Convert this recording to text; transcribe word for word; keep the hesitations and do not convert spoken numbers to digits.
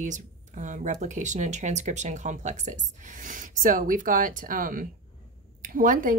These um, replication and transcription complexes. So we've got um, one thing.